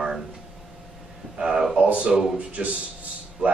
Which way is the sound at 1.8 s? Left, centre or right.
Right.